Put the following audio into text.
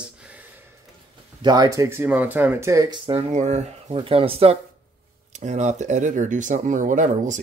Die takes the amount of time it takes, then we're kind of stuck, and I'll have to edit or do something or whatever. We'll see.